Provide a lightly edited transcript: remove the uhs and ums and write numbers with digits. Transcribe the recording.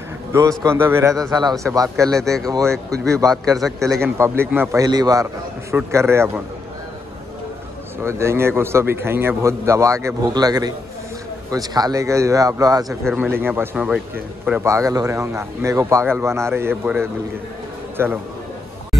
दोस्त कौन तो भी रहता साला, उससे बात कर लेते, वो एक कुछ भी बात कर सकते, लेकिन पब्लिक में पहली बार शूट कर रहे हैं अपन। सो जाएंगे कुछ तो भी खाएंगे, बहुत दबा के भूख लग रही, कुछ खा लेके जो है आप लोग आज से फिर मिलेंगे बस में बैठ के। पूरे पागल हो रहे होंगे, मेरे को पागल बना रहे ये पूरे मिल के। चलो।